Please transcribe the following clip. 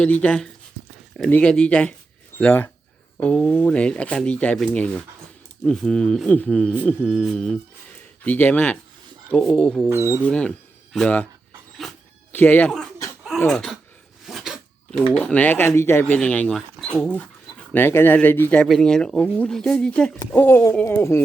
ดีใจ อันนี้ก็ดีใจเหรอโอ้ไหนอาการดีใจเป็นไงวะ อือหืออือหืออือหือ ดีใจมาก โอ้โอ้โหดูนั่นเหรอ เคลียร์ยัง เออ โอ้ไหนอาการดีใจเป็นยังไงวะโอ้ ไหนอาการดีใจเป็นยังไงโอ้ดีใจดีใจโอ้โห